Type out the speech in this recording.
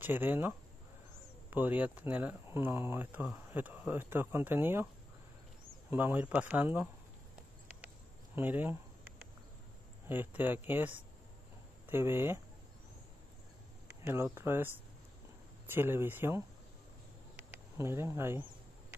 HD, ¿no? Podría tener uno estos contenidos. Vamos a ir pasando. Miren, este de aquí es TVE, el otro es Chilevisión. Miren ahí.